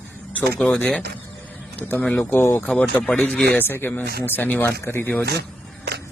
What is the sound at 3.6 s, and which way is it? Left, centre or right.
Speech, left.